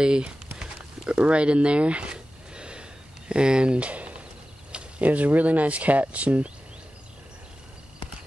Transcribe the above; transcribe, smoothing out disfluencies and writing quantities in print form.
Right in there, and it was a really nice catch, and.